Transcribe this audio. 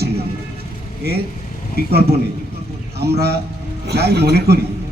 ছেলেদের, এর বিকল্প নেই। আমরা যাই মনে করি।